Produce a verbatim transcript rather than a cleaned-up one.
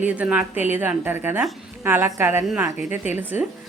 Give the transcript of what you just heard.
తెలీదు, నాకు తెలీదు అంటారు కదా, అలా కాదని నాకైతే తెలుసు.